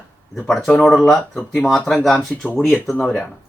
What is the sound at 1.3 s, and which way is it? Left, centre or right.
Speech, left.